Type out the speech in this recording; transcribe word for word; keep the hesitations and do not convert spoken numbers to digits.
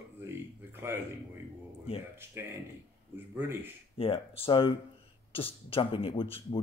The, the clothing we wore was Yeah. outstanding. It was British. Yeah. So just jumping it, we'll, we'll